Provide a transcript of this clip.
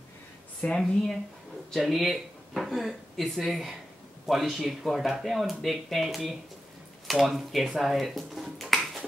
Same ही है। चलिए इसे पॉलीशीट को हटाते हैं और देखते हैं कि फ़ोन कैसा है।